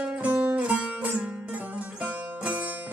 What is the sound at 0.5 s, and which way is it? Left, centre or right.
Music, right.